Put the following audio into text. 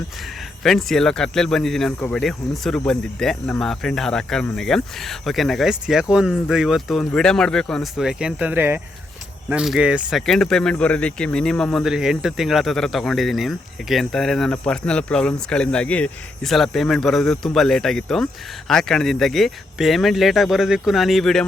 Friends, ಎಲ್ಲೋ ಕತ್ಲೆಲ್ಲಿ ಬಂದಿದ್ದೀನಿ ಅನ್ಕೋಬೇಡಿ, ಹುಣಸೂರು ಬಂದಿದ್ದೆ ನಮ್ಮ ಫ್ರೆಂಡ್ ಹಾರ ಅಕ್ಕರ ಮನೆಗೆ. ಓಕೆನಾ ಗೈಸ್, ಯಾಕೋ ಒಂದು ಇವತ್ತು ಒಂದು ವಿಡಿಯೋ ಮಾಡಬೇಕು ಅನ್ನಿಸ್ತು. ಯಾಕೆ ಅಂತಂದರೆ ನನಗೆ ಸೆಕೆಂಡ್ ಪೇಮೆಂಟ್ ಬರೋದಕ್ಕೆ ಮಿನಿಮಮ್ ಅಂದರೆ 8 ತಿಂಗಳ ಹತ್ರ ತೊಗೊಂಡಿದ್ದೀನಿ. ಯಾಕೆ ಅಂತಂದರೆ ನನ್ನ ಪರ್ಸ್ನಲ್ ಪ್ರಾಬ್ಲಮ್ಸ್ಗಳಿಂದಾಗಿ ಈ ಸಲ ಪೇಮೆಂಟ್ ಬರೋದು ತುಂಬ ಲೇಟಾಗಿತ್ತು. ಆ ಕಾರಣದಿಂದಾಗಿ ಪೇಮೆಂಟ್ ಲೇಟಾಗಿ ಬರೋದಕ್ಕೂ ನಾನು ಈ ವಿಡಿಯೋ.